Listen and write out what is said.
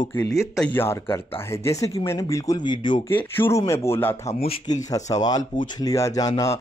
के लिए तैयार करता है। जैसे कि मैंने बिल्कुल वीडियो के शुरू में बोला था, मुश्किल सा सवाल पूछ लिया जाना।